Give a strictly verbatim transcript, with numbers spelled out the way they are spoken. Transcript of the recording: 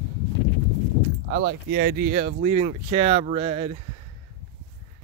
I like the idea of leaving the cab red.